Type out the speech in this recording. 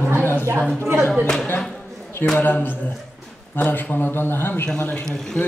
Azizjon chevaramizni mana shu xonadonda hamisha mana shunday to'y.